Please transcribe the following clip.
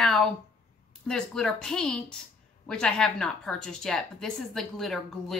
Now, there's glitter paint, which I have not purchased yet, but this is the glitter glue.